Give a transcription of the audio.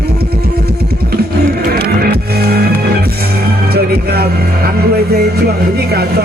ช่วงนี้ครับอันด้วยในช่วงวิธีการต่อ